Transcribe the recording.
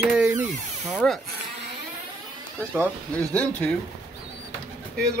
Yay me. All right. First off, there's them two. Here's